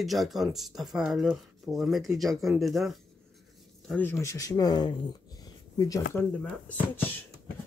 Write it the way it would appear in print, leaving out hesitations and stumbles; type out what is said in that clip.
Les Joy-Con, cette affaire-là, pour remettre les Joy-Con dedans. Attendez, je vais chercher mes Joy-Con de ma Switch.